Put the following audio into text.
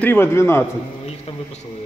3 В12. Ну, їх там виписали.